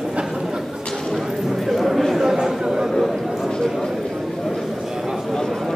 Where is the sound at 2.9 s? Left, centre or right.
Centre.